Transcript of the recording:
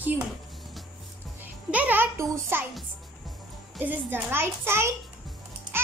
Cube. There are two sides. This is the right side.